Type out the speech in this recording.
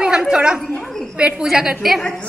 हम थोड़ा पेट पूजा करते हैं।